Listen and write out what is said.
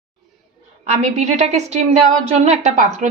আমি পিঠেটাকে স্টিম দেওয়ার জন্য একটা পাত্র